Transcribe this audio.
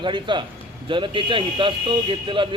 आघाडीचा जनतेच्या हितास्तव घेतलेला.